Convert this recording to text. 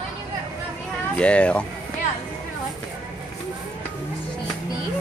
Yeah. Yeah, I kind of like it.